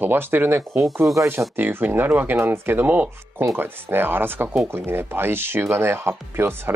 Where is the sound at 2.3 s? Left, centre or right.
Right.